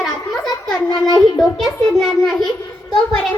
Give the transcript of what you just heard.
आत्मसात करणार नाही, डोक्यात शिरणार नाही, तोपर्यंत.